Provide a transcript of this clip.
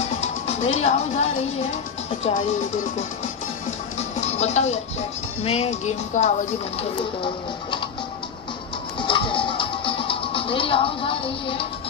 मेरी आवाज आ रही है? अच्छा आ रही है तेरे को। बताओ यार क्या मैं गेम का आवाज ही बंद कर देता हूँ। मेरी आवाज आ रही है?